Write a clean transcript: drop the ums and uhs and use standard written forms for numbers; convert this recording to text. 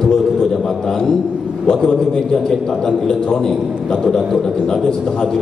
Ketua-Ketua Jabatan, Wakil-wakil media cetak dan elektronik, Datuk-datuk dan Datin serta hadirin.